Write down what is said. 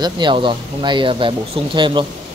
Rất nhiều rồi, hôm nay về bổ sung thêm thôi.